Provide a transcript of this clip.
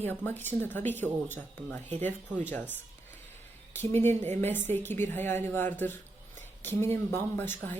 Yapmak için de tabii ki olacak bunlar. Hedef koyacağız. Kiminin mesleki bir hayali vardır. Kiminin bambaşka.